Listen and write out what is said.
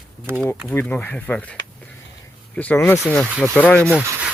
Було видно ефект. Після нанесення натираємо.